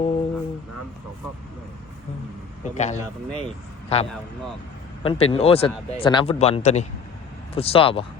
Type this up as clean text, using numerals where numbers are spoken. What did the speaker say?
น้ำสองก๊อกได้ ในการเลย อาบข้างใน ครับ อาบข้างนอก มันเป็นโอ้สนามฟุตบอลตัวนี้ ฟุตซอลป่ะ